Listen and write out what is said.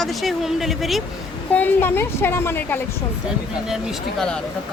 বাংলাদেশে home delivery, কম দামে সেরা মানের কালেকশন। মিষ্টি কালার।